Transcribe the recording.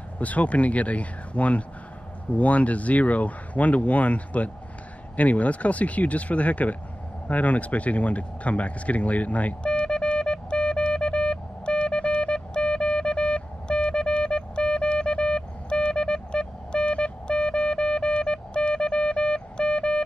Was hoping to get a 1 1 to 0, 1 to 1, but anyway, let's call CQ just for the heck of it. I don't expect anyone to come back. It's getting late at night.